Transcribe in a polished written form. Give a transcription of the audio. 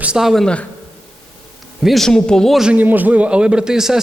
Обставинах, в іншому положенні, можливо, але, брати і сестри,